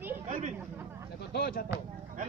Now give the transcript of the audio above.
Se contó, chato.